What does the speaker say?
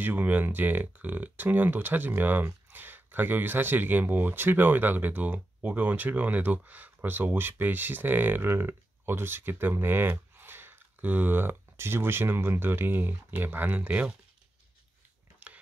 뒤집으면 이제 그 특년도 찾으면 가격이 사실 이게 뭐 700원이다 그래도 500원, 700원에도 벌써 50배의 시세를 얻을 수 있기 때문에 그 뒤집으시는 분들이 많은데요.